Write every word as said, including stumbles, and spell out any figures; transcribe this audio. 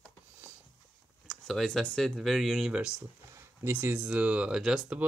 So as I said, very universal. This is uh, adjustable.